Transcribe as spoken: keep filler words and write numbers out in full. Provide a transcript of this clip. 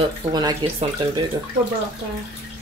Up for when I get something bigger. What about that?